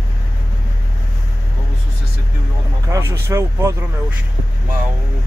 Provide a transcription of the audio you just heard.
Mnogo su se setili odmah. Kažu sve u podrume ušlo. Ma u